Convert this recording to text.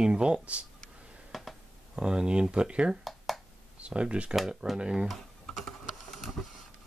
Volts on the input here. So I've just got it running.